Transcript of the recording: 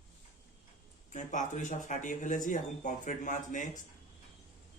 আমি পাতুরি সব সাটিয়ে ফেলেছি, এখন পমফ্রেট মাছ নেক্সট।